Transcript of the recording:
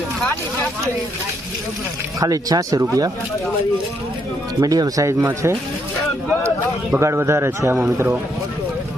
ખાલી 86 રૂપિયા. મીડિયમ સાઇઝમાં છે, બગાડ વધારે છે આમાં મિત્રો.